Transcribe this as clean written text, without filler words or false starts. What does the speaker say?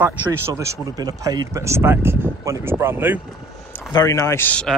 Factory, so this would have been a paid bit of spec when it was brand new. Very nice.